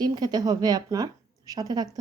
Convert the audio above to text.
ডিম খেতে হবে আপনার, সাথে থাকতে।